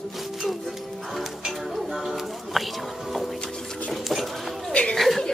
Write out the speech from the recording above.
What are you doing? Oh my goodness.